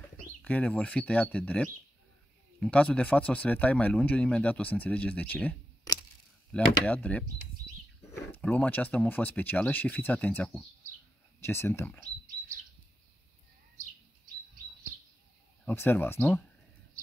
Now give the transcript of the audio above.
Că ele vor fi tăiate drept. În cazul de față o să le tai mai lungi, imediat o să înțelegeți de ce. Le-am tăiat drept. Luăm această mufă specială și fiți atenți acum ce se întâmplă. Observați, nu?